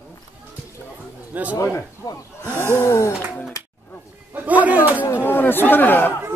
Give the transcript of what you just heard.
Super.